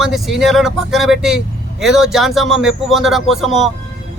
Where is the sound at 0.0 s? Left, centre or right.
Centre.